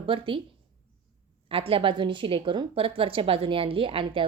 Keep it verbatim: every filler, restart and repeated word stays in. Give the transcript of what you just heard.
ती आतल्या बाजूने शिलाई करून परत वरच्या बाजूने आणली आणि त्या.